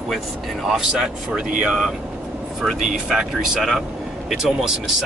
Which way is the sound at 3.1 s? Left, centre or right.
Centre.